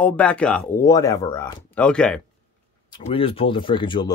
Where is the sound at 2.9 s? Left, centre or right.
Left.